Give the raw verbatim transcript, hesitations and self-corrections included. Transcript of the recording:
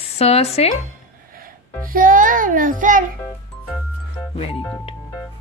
स से? Sir sir. Very good.